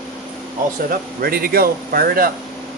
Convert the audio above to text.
All set up, ready to go. Fire it up.